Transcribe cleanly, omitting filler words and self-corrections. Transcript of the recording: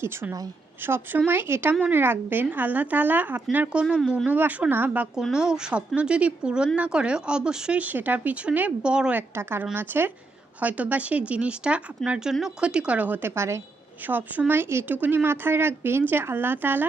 কিছু নয়। সবসময় এটা মনে রাখবেন, আল্লাহ তাআলা আপনার কোনো মনোবাসনা বা কোনো স্বপ্ন যদি পূরণ না করে, অবশ্যই সেটার পিছনে বড় একটা কারণ আছে, হয়তোবা সেই জিনিসটা আপনার জন্য ক্ষতিকরও হতে পারে। সবসময় এটুকুনি মাথায় রাখবেন যে আল্লাহ তাআলা।